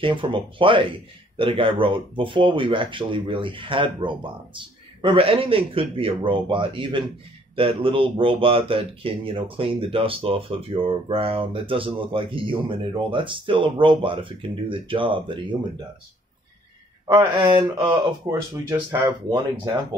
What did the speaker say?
Came from a play that a guy wrote before we actually really had robots. Remember, anything could be a robot, even that little robot that can, clean the dust off of your ground that doesn't look like a human at all. That's still a robot if it can do the job that a human does. All right, and of course, we just have one example.